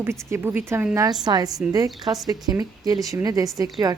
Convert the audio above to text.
Bu bitki bu vitaminler sayesinde kas ve kemik gelişimini destekliyor.